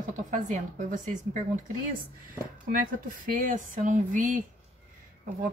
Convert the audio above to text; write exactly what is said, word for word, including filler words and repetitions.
Que eu tô fazendo. Depois vocês me perguntam: Cris, como é que tu fez? Eu não vi. Eu vou.